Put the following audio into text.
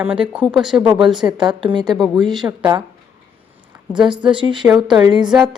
त्यामध्ये खूप असे बबल्स येतात, तुम्ही ते बघूही शकता. जसजशी शेव तळली जाते.